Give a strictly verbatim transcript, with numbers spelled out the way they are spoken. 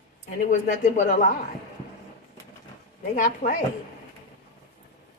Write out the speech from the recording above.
And it was nothing but a lie. They got played.